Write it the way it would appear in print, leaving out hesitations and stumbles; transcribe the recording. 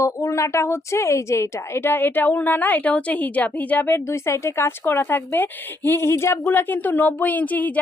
উলনাটা হচ্ছে এই যে এটা এটা এটা উলনা না, এটা হচ্ছে হিজাব। হিজাবের দুই সাইডে কাজ করা থাকবে। হিজাবগুলো কিন্তু 90 ইঞ্চি হিজাব।